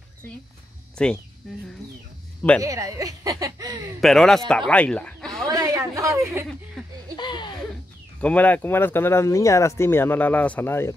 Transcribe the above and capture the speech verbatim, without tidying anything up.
Sí. Sí. Uh-huh. Bueno. Era. Pero ahora hasta baila. Ahora ya no. ¿Cómo era, cómo eras cuando eras niña? Eras tímida, no le hablabas a nadie.